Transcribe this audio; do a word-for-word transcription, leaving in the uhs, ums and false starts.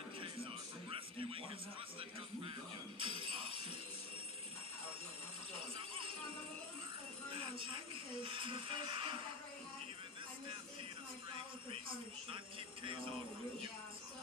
Kazar from rescuing his trusted companion. Um, I'm a little bit behind on time because the first cake batter I had, Even this I mistaked stampede of strange my flour for powdered beasts will not sugar. keep Kazar from you. Yeah, so.